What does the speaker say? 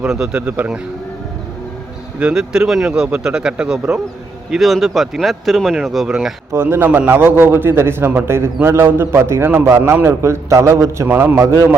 கோபுரம் தெரிஞ்சு பாருங்கள். இது வந்து திருமஞ்சன கோபுரத்தோட கட்ட கோபுரம். இது வந்து பார்த்திங்கன்னா திருமஞ்சன கோபுரங்க. இப்போ வந்து நம்ம நவகோபுரத்தையும் தரிசனம் பண்ணிட்டோம். இதுக்கு முன்னாடி வந்து பார்த்திங்கன்னா நம்ம அண்ணாமலையார் கோயில் தல விருட்சமான மகிழ.